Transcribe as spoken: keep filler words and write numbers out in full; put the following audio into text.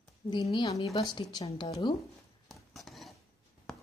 దీన్ని amoeba stitch అంటారు.